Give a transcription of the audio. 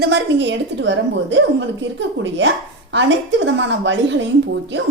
இந்த மாதிரி நீங்கள் எடுத்துகிட்டு வரும்போது உங்களுக்கு இருக்கக்கூடிய அனைத்து விதமான வலிகளையும் போக்கி.